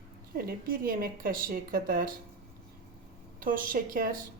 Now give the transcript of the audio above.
Şöyle bir yemek kaşığı kadar toz şeker.